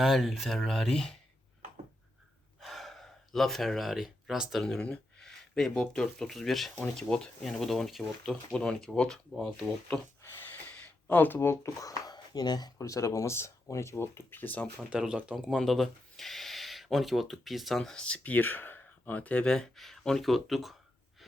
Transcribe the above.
Ferrari. La Ferrari. Rastar'ın ürünü. Ve Bob 431 12 volt. Yani bu da 12 volttu. Bu da 12 volt. Bu 6 volttu. 6 voltluk yine polis arabamız. 12 voltluk Pilsan Panther uzaktan kumandalı. 12 voltluk Pilsan Spear ATV. 12 voltluk.